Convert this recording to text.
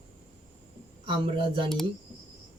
আমরা জানি।